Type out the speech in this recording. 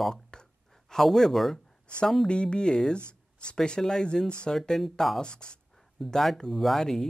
However, some DBAs specialize in certain tasks that vary.